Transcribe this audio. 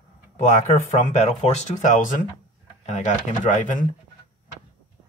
Blocker from Battle Force 2000, and I got him driving.